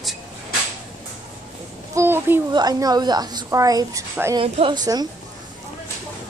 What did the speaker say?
Four people that I know that are subscribed, that I know in person.